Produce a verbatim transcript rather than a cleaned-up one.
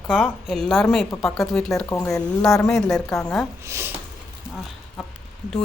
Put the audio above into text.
அக்கா எல்லாருமே, இப்போ பக்கத்து வீட்டில் இருக்கவங்க எல்லாருமே இதில் இருக்காங்க. அப்.